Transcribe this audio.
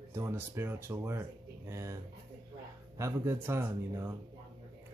doing the spiritual work and have a good time, you know.